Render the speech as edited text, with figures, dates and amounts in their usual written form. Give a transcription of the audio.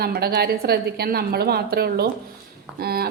നമ്മുടെ കാര്യം ശ്രദ്ധിക്കാൻ നമ്മൾ മാത്രമേ ഉള്ളൂ.